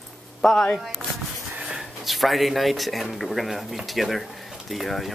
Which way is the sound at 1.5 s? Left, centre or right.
Right.